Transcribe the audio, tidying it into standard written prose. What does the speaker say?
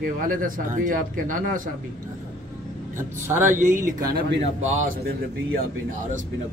के वालिद साहबी, आपके नाना साहबी। सारा यही लिखा है ना, बिन अब्बास बिन रबिया बिन हारिस बिन।